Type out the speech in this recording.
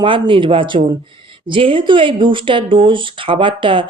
নির্বাচন। যেহেতু এই বুস্টার ডোজ খাবারটা।